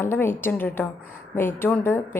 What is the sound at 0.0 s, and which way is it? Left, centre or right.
A woman's voice, centre.